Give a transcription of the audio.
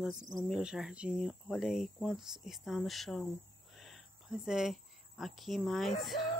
No meu jardim. Olha aí quantos estão no chão. Pois é, aqui mais.